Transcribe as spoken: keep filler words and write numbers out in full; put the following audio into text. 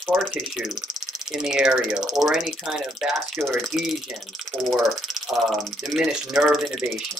Scar tissue in the area, or any kind of vascular adhesions or um, diminished nerve innervation.